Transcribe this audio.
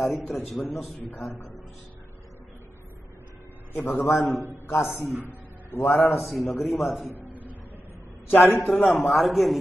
ચારિત્ર જીવનનો સ્વીકાર કર્યો છે. એ ભગવાન કાશી વારાણસી નગરીમાંથી ચારિત્રના માર્ગે.